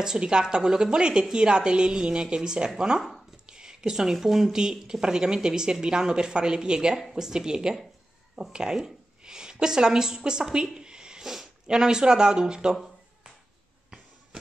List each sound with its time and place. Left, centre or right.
0.0 s speech: centre
4.5 s speech: centre
8.8 s a sound: centre
11.6 s speech: centre